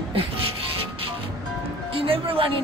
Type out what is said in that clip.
In everyone.